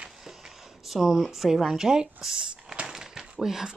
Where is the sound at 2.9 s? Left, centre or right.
Centre.